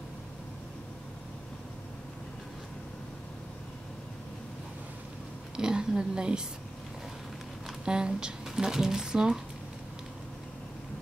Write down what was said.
Yeah, the lace and the insole.